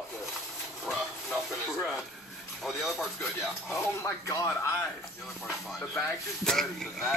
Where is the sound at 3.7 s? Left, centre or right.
Left.